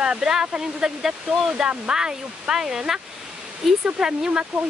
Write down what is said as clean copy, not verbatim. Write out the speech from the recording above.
Blá, falando da vida toda, mãe, o pai, naná. Isso pra mim é uma